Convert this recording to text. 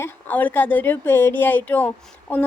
അവൾക്കതൊരു പേടിയായിട്ടോ ഒന്നും.